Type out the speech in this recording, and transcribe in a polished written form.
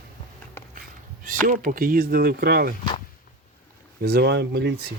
Все, поки їздили, вкрали. Визиваємо міліцію.